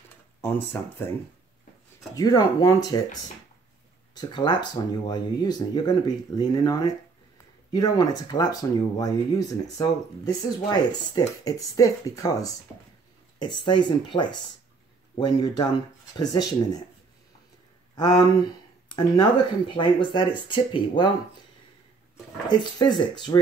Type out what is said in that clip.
on something, you don't want it to collapse on you while you're using it. You're going to be leaning on it. You don't want it to collapse on you while you're using it. So this is why it's stiff. It's stiff because it stays in place when you're done positioning it. Another complaint was that it's tippy. Well, it's physics, really.